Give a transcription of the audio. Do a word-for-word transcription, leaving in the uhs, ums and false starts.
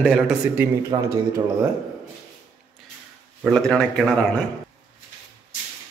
Electricity മീറ്ററാണ് ചെയ്തിട്ടുള്ളത്. വെള്ളത്തിനാണെങ്കിൽ കിണറാണ്.